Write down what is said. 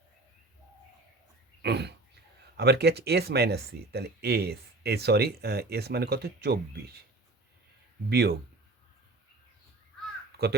আবার কি আছে? S minus C, তাহলে এস, এই সরি, এস মানে কত? 24 বিয়োগ কত?